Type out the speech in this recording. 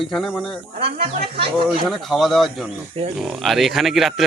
ওইখানে মানে ওইখানে খাওয়া দাওয়ার জন্য। ও, আর এখানে কি রাত্রে?